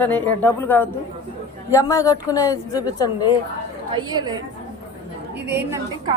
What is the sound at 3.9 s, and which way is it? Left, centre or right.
A woman's voice, centre.